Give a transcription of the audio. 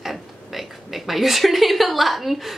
And make my username in Latin.